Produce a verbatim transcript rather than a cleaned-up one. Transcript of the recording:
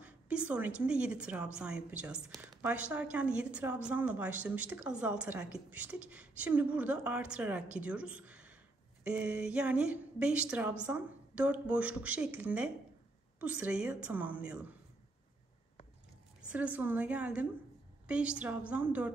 Bir sonrakinde yedi trabzan yapacağız. Başlarken yedi trabzanla başlamıştık, azaltarak gitmiştik. Şimdi burada artırarak gidiyoruz. Ee, yani beş trabzan dört boşluk şeklinde bu sırayı tamamlayalım. Sıra sonuna geldim. beş trabzan dört.